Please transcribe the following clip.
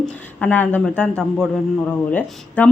ஆனால் அந்த மாதிரி தான் தம் போடுவேன் உறவுகளே. தம்.